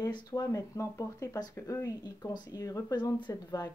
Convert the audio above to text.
Laisse-toi maintenant porter parce que eux, ils représentent cette vague.